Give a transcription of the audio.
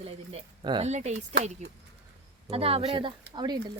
ഇതിന്റെ നല്ല ടേസ്റ്റ് ആയിരിക്കും. അത് അവിടെ, അതാ അവിടെ ഉണ്ടല്ലോ.